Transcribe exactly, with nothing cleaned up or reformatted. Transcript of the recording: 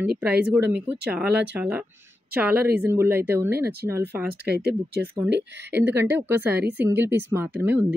Price కూడా మీకు చాలా చాలా చాలా రీజనబుల్ అయితే ఉన్నాయి. నచ్చిన వాళ్ళు ఫాస్ట్గా అయితే బుక్ చేసుకోండి, ఎందుకంటే ఒక్కసారి సింగిల్ పీస్ మాత్రమే ఉంది.